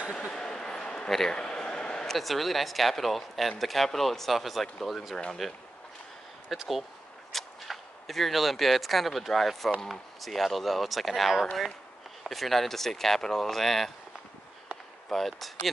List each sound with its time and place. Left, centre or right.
0.3 s a sound: centre
2.0 s speech: centre
5.1 s speech: centre
6.5 s speech: centre
15.0 s speech: centre